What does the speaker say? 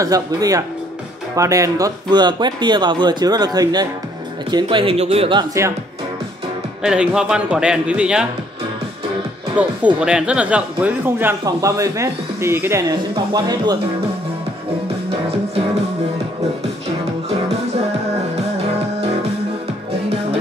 Rộng quý vị ạ. Và đèn có vừa quét tia và vừa chiếu ra được hình đây. Để Chiến quay hình cho quý vị và các bạn xem. Đây là hình hoa văn của đèn quý vị nhé. Độ phủ của đèn rất là rộng, với cái không gian phòng 30 m thì cái đèn này sẽ bao quát hết luôn.